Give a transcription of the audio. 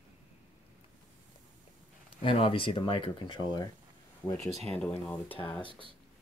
And obviously the microcontroller, which is handling all the tasks.